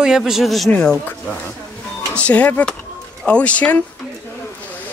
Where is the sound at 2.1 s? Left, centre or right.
Centre.